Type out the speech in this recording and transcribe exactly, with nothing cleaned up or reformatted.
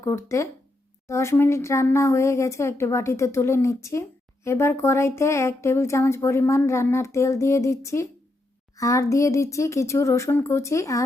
করতে। দশ মিনিট রান্না হয়ে গেছে, একটি বাটিতে তুলে নিচ্ছি। এবার কড়াইতে এক টেবিল চামচ পরিমাণ রান্নার তেল দিয়ে দিচ্ছি, আর দিয়ে দিচ্ছি কিছু রসুন কুচি আর।